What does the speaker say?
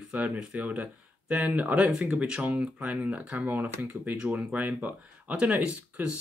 Third midfielder. Then I don't think it'll be Chong playing in that cam role, and I think it'll be Jordan Graham. But I don't know, it's because